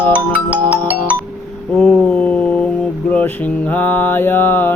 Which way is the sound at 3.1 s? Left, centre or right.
Left.